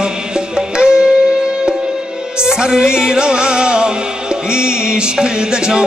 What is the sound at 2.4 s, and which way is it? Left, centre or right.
Music, centre.